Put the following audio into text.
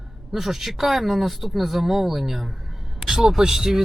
Ну що ж, чекаємо на наступне замовлення. Йшло почти.